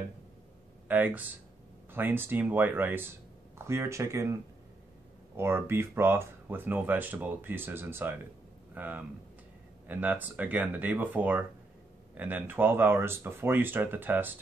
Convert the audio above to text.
Eggs, plain steamed white rice, clear chicken or beef broth with no vegetable pieces inside it. And that's, again, the day before. And then 12 hours before you start the test,